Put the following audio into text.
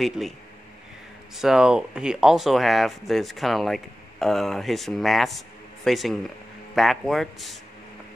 Completely. So he also have this kind of like his mask facing backwards.